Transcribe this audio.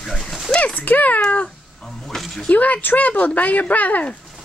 Miss Girl! You got trampled by your brother.